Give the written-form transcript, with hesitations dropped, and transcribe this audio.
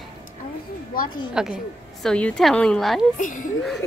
I was just watching Okay, so you telling lies?